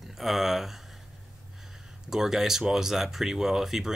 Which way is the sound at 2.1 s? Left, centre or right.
Centre.